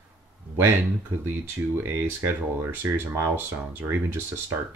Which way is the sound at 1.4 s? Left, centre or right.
Right.